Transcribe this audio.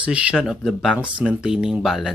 Position of the bank's maintaining balance.